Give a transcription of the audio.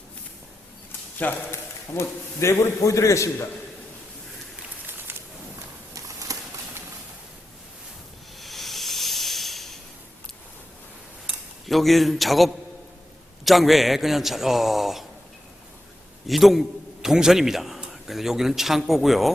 자, 한번 내부를 보여드리겠습니다. 여기는 작업장 외에 그냥 이동 동선입니다. 그래서 여기는 창고고요.